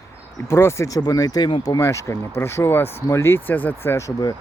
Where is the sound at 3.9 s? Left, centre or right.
Left.